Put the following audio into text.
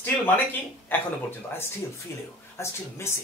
Still মানে কি? এখনো পর্যন্ত। I still feel you, I still miss.